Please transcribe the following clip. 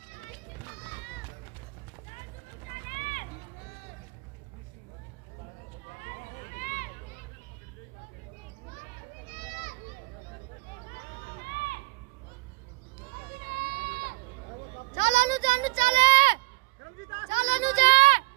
चल अनुज, अनुज चले, चल अनुज।